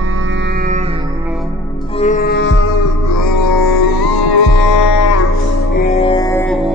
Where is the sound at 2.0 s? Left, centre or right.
Centre.